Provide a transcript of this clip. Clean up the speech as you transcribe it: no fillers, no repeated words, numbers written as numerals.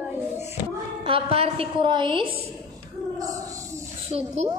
Apa arti Quraisy? Suku.